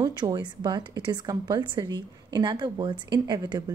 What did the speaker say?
Choice, but it is compulsory, in other words, inevitable.